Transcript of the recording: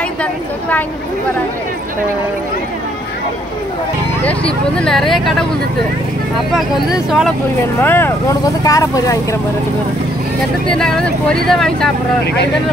வாங்கி தரேன்னு சொல்லிட்டு வாங்கி கொடுத்துட்டு போகிறாங்க. ஜஸ்ட் இப்போ வந்து நிறைய கடை வந்துட்டு. அப்பாவுக்கு வந்து சோளப்பொரி வேணுமா, உனக்கு வந்து காரப்பொரி வாங்கிக்கிறேன் பாரு. ரெண்டு பேரும் எந்த நாங்கள் வந்து பொரி தான் வாங்கி சாப்பிட்றோம். அதுதானே.